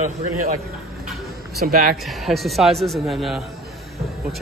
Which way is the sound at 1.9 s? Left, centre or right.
Centre.